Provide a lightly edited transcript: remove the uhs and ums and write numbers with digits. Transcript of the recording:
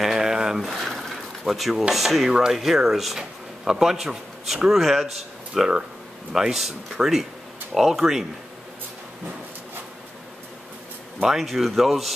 And what you will see right here is a bunch of screw heads that are nice and pretty, all green. Mind you, those